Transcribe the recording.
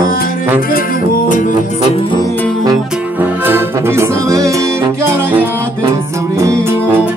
Que tú volverías conmigo y saber que ahora ya te desabrigo.